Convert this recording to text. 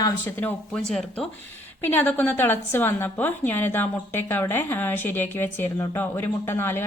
ആവശ്യത്തിന് ഉപ്പും ചേർത്തു. പിന്നെ അതൊക്കെ ഒന്ന് തിളച്ച് വന്നപ്പോൾ ഞാനിത് ആ മുട്ടയൊക്കെ അവിടെ ശരിയാക്കി വെച്ചിരുന്നു കേട്ടോ. ഒരു മുട്ട 4